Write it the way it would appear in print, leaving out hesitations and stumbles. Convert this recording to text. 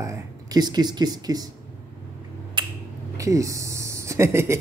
Kiss, kiss, kiss, kiss. Kiss.